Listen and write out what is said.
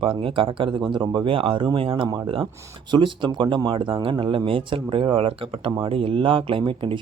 பாருங்கள், கறக்கிறதுக்கு வந்து ரொம்பவே அருமையான மாடு தான். சுழி சுத்தம் கொண்ட மாடு தாங்க. நல்ல மேய்ச்சல் முறையில் வளர்க்கப்பட்ட மாடு. எல்லா கிளைமேட் கண்டிஷன்.